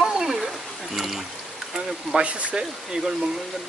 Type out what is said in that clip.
먹는 거예요. 아니, 맛있어요. 이걸 먹는 건.